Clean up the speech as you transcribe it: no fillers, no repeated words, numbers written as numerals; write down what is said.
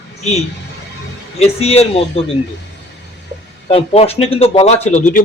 ই AC এর মধ্যবিন্দু। কারণ প্রশ্নে কিন্তু বলা ছিল দুটি।